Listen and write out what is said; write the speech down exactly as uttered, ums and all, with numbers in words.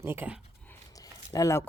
นี่ค่ะ แล้วเรา